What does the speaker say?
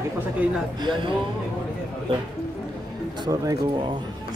Pasa que hay unas actividades. Txhuam nej kuv.